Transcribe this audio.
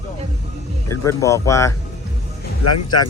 เห็นเพิ่นบอกว่า หลังจาก